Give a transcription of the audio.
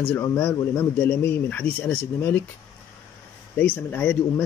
العمال والإمام الدالمي من حديث أنس بن مالك: ليس من أعياد أمتي.